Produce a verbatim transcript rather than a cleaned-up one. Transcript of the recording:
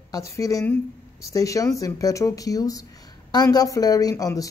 At filling stations, in petrol queues, anger flaring on the